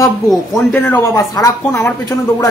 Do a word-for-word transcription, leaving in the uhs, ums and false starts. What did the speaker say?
ভাববো, কন্টেন্টের অভাব, আর সারাক্ষণ আমার পেছনে দৌড়া।